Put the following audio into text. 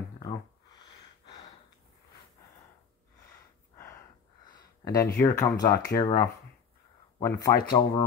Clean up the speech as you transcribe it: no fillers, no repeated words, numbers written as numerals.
You know? And then here comes Kira. When the fight's over,